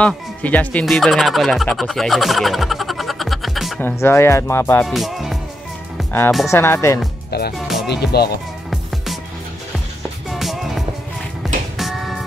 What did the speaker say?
Si Justin Bieber nga pala, tapos si Aiza Seguerra. So ayan mga papi. Buksan natin. Tara, video ba ako?